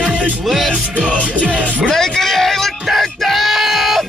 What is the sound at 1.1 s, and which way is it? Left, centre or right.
Music, right.